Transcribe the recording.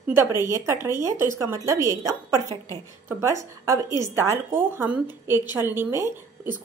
दब रही है, कट रही है, तो इसका मतलब ये एकदम परफेक्ट है। तो बस अब इस दाल को हम एक छलनी में इसको